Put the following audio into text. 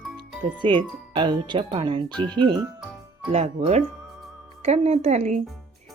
तसेच अळूच्या पानांचीही लागवड करण्यात आली.